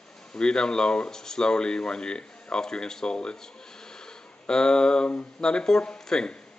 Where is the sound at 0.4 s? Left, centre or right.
Centre.